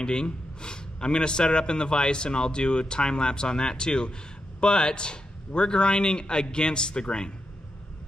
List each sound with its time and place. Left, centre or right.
0.0 s a man's voice: left